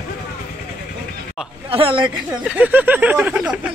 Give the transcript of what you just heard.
Kala le, kala le.